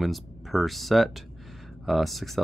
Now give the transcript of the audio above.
Lumens per set, 6,000.